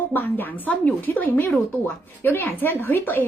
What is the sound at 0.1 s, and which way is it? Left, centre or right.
A woman's voice, left.